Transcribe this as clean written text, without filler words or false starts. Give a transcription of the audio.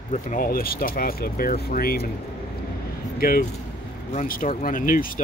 Ripping all this stuff out the bare frame and go start running new stuff.